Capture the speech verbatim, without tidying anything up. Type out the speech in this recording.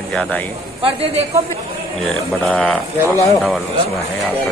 ज़्यादा ये पर्दे देखो। ये बड़ा अंडा वाला उसमें है।